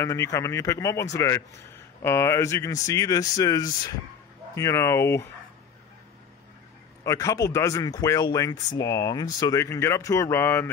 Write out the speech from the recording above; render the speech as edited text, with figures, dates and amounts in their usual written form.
And then you come and you pick them up once a day. As you can see, this is, you know, a couple dozen quail lengths long, so they can get up to a run.